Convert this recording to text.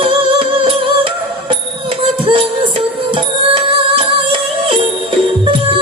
มาถึงสุดท้าย